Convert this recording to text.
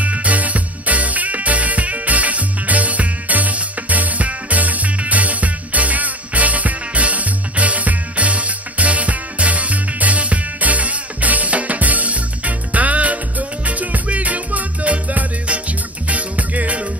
I'm going to bring you a love that is true, so get